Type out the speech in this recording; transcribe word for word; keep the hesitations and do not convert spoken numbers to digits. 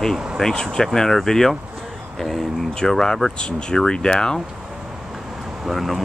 Hey, thanks for checking out our video. And Joe Roberts and Jerry Dow. You want to know more?